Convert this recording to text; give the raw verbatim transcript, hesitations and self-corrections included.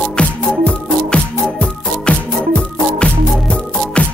(no speech)